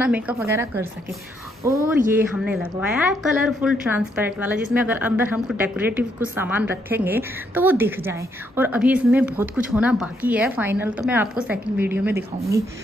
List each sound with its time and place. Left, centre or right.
0.0 s a woman's voice: centre
2.1 s a woman's voice: centre